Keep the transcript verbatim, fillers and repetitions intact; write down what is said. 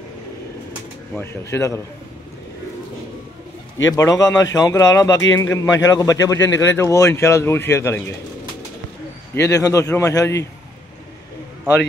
माशाल्लाह, सीधा करो। ये बड़ों का मैं शौक करा रहा हूँ, बाकी इनके माशाल्लाह को बच्चे बच्चे निकले तो वो इंशाल्लाह ज़रूर शेयर करेंगे। ये देखें दोस्तों, माशाल्लाह जी। और।